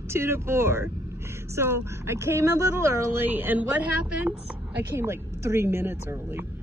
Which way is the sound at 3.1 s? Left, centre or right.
Right.